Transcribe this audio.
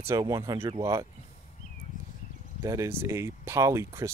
It's a 100 watt. That is a polycrystalline.